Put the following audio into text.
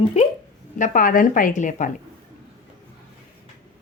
ఇలా పాదాన్ని పైకి లేపాలి.